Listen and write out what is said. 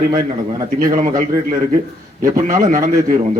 மாதிரி நடக்கும். ஏன்னா திங்கக்கிழமை கலெக்டரேட்ல இருக்கு, எப்படினாலும் நடந்தே தீரும்.